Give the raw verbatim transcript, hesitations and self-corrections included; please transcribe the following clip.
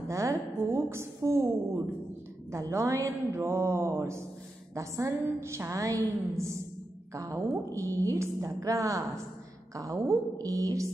Mother cooks food. The lion roars. The sun shines. Cow eats the grass. Cow eats.